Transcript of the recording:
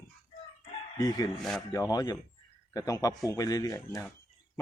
ดีขึ้นนะครับ เดี๋ยวเขาจะ ก็ต้องปรับปรุงไปเรื่อยๆนะครับ